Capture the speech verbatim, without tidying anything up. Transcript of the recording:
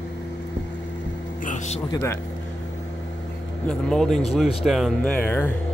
Oh, so look at that. Now the molding's loose down there.